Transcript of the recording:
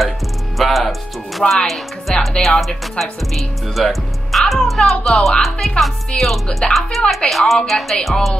Like vibes to it. Right, because they all different types of beats. Exactly. I don't know though. I think I'm still good. I feel like they all got their own.